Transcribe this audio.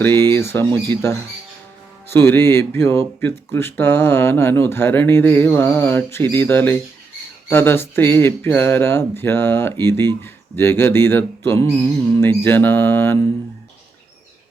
സമുചിതഃ സുരേഭ്യോപ്യുത്കൃഷ്ടാനനുധരണി ദേവാക്ഷിതിതലെ തതസ്തേപ്യാരാധ്യാ ഇതി ജഗദിദത്വം നിജനാൻ.